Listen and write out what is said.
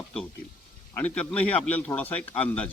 होतील आणि त्यातनंही आपल्याला थोडासा एक अंदाज.